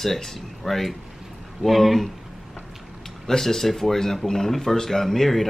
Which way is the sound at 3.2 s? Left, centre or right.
Centre.